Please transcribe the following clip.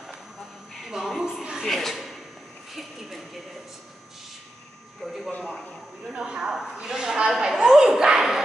You almost got it. I can't even get it. Go do one more. You don't know how. You don't know how to bite. Oh, you got it.